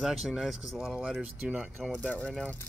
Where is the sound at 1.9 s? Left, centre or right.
Centre.